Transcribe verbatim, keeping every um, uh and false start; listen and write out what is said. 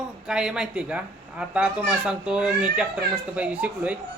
काय आहे माहिती आहे का? आता तुम्हाला सांगतो, मी ट्रॅक्टर मस्तपैकी शिकलोय.